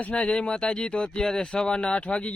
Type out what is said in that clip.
જય માતાજી. તો અત્યારે સવારના 8 વાગી.